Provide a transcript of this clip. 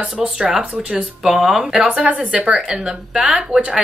Adjustable straps, which is bomb. It also has a zipper in the back, which I